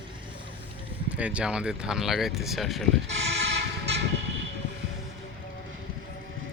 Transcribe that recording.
এই যে আমাদের ধান লাগাইতেছে আসলে।